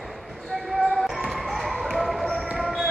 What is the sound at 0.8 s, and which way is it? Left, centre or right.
Basketball bounce, centre.